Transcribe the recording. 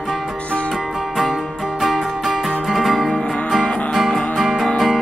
(no speech)